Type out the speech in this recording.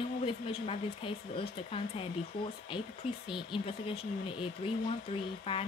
Anyone with information about this case is urged to contact the Fort's 8th Precinct Investigation Unit at 313-5.